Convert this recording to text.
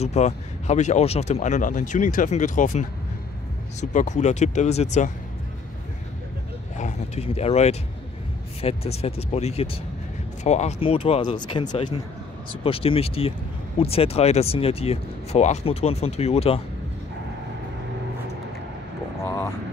Super, habe ich auch schon auf dem einen oder anderen Tuning-Treffen getroffen. Super cooler Typ, der Besitzer. Ja, natürlich mit Airride. Fettes, fettes Bodykit. V8 Motor, also das Kennzeichen. Super stimmig, die UZ3, das sind ja die V8 Motoren von Toyota. Boah.